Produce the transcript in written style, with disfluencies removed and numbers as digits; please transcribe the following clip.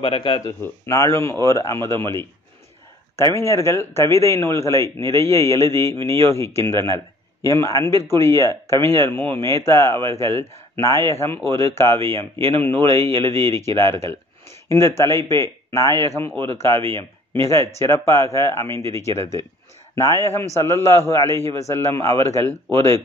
பரகாத்துஹு. நாளும் ஓர் அமுதமொழி. கவிஞர்கள் கவிதை நூல்களை நிறைய எழுதி விநியோகிக்கின்றனர். எம் அன்பிற்குரிய கவிஞர் மு. மேத்தா அவர்கள் நாயகம் ஒரு காவியம் எனும் நூலை எழுதியிருக்கிறார்கள். இந்த தலைப்பே நாயகம் ஒரு காவியம் மிகச் சிறப்பாக அமைந்திருக்கிறது. நாயகம் ஸல்லல்லாஹு அலைஹி வஸல்லம் அவர்கள் ஒரு